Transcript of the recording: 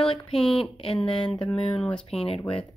Acrylic paint, and then the moon was painted with